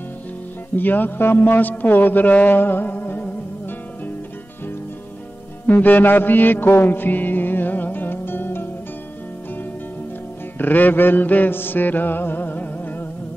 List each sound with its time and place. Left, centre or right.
0.7 s a man's voice: left
5.7 s music: left
10.6 s mantra: left